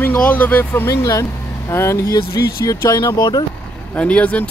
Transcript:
Coming all the way from England, and he has reached here China border, and he has